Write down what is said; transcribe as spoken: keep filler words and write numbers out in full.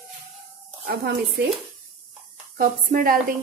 अब हम इसे कप्स में डाल देंगे।